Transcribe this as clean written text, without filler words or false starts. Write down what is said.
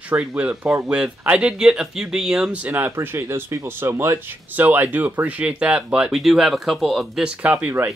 trade with or part with. I did get a few DMs, and I appreciate those people so much, so I do appreciate that, but we do have a couple of this copy right